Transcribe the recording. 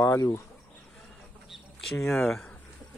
Tinha.